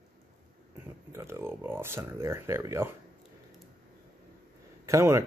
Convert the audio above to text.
Got that a little bit off center there. There we go. Kind of want to